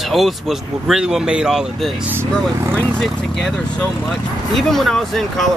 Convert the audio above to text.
Toast was really what made all of this. Bro, it brings it together so much. Even when I was in Colorado.